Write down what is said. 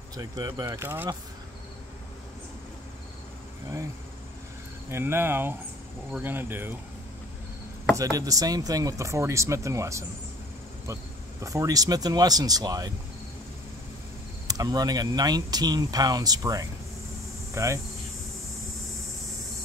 Take that back off. Okay. And now what we're going to do is I did the same thing with the 40 Smith & Wesson, but the 40 Smith & Wesson slide, I'm running a 19-pound spring. Okay.